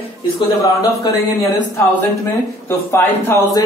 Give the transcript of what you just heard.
इसको जब round of करेंगे नियरेस्ट थाउजेंड में तो 5,000।